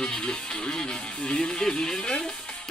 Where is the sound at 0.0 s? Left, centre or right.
Centre.